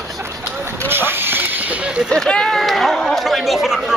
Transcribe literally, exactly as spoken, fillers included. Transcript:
Came off at a